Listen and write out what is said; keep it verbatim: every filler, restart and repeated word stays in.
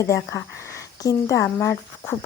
দেখা, কিন্তু আমার খুব।